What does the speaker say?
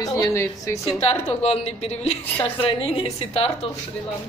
Жизненный цикл. Sea turtle, главное, перевели сохранение sea turtle в Шри-Ланке.